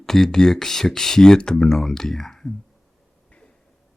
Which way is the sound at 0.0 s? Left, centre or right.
Centre.